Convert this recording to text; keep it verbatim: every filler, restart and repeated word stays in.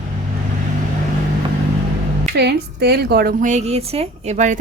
Friends, তেল গরম হয়ে গিয়েছে। এবার এতে